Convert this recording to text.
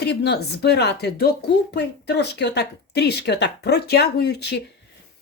Потрібно збирати докупи, трошки отак, трішки отак протягуючи.